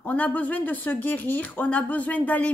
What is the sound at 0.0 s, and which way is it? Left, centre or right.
A woman's voice, left.